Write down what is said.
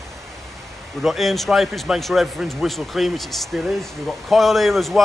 We've got Ian scrapers, make sure everything's whistle clean, which it still is. We've got Kyle here as well.